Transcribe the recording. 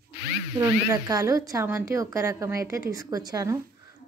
రెండు రకాలు, చామంతి ఒక రకం అయితే తీసుకొచ్చాను.